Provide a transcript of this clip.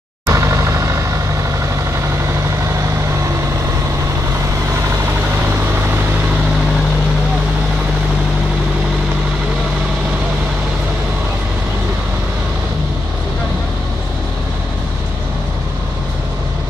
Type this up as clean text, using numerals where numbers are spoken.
(no speech)